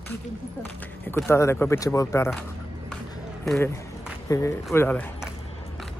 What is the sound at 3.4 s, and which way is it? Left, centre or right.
Speech, centre.